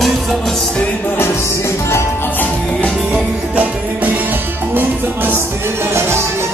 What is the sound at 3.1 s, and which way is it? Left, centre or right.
Music, right.